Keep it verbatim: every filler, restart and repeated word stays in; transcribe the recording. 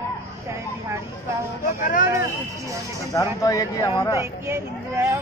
चाहे बिहारी का हो, बंगाली का हो, कुछ भी हो, लेकिन धर्म तो एक ही हमारा। तो एक ही है, हिंदू है।